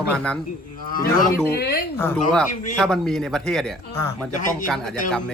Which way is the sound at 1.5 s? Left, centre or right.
Left.